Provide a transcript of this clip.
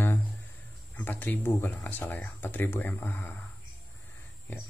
4000 kalau nggak salah ya, 4000 mAh ya.